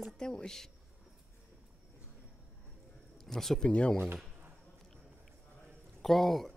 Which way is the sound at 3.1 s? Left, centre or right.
Centre.